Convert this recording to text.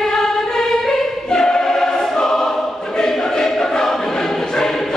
Had a baby? Yes, Lord. The people keep a coming and the train.